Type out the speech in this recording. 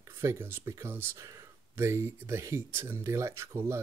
figures because the heat and the electrical load.